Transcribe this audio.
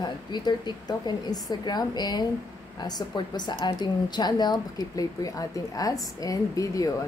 Twitter, TikTok, and Instagram. And support po sa ating channel. Paki-play po yung ating ads and video.